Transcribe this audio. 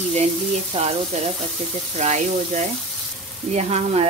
Evenly ये चारों तरफ अच्छे से फ्राई हो जाए। यहाँ हमारा।